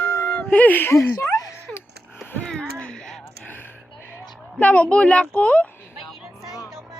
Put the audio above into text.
Damo bulak ko.